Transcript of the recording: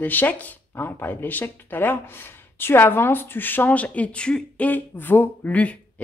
D'échec, hein, on parlait de l'échec tout à l'heure. Tu avances, tu changes et tu évolues.